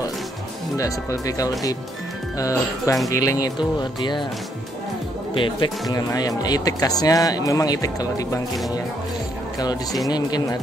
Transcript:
Tidak seperti kalau di Bangkiling itu dia bebek dengan ayam ya. Itik khasnya memang itik kalau di Bangkiling ya. Kalau di sini mungkin